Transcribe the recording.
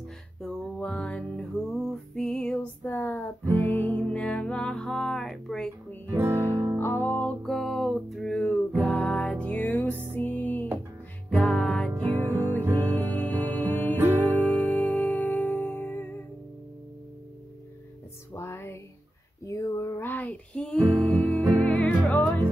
The one who feels the pain and the heartbreak we all go through. God, you see, God, you hear. That's why you were right here. Always.